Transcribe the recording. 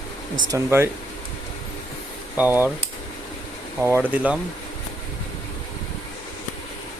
Stand by power, পাওয়ার দিলাম।